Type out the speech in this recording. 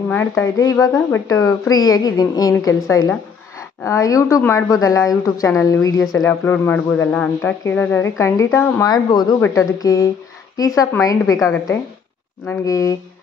ಮಾಡ್ತಾಯಿದ್ದೆ. ಇವಾಗ ಬಟ್ ಫ್ರೀಯಾಗಿ ಇದ್ದೀನಿ, ಏನು ಕೆಲಸ ಇಲ್ಲ. ಯೂಟ್ಯೂಬ್ ಮಾಡ್ಬೋದಲ್ಲ, YouTube channel videos ಎಲ್ಲ ಅಪ್ಲೋಡ್ ಮಾಡ್ಬೋದಲ್ಲ ಅಂತ ಕೇಳೋದಾದರೆ ಖಂಡಿತ ಮಾಡ್ಬೋದು. ಬಟ್ ಅದಕ್ಕೆ piece of mind ಬೇಕಾಗತ್ತೆ ನನಗೆ.